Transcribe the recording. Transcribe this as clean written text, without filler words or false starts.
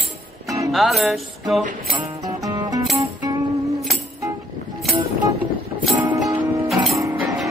Alles go.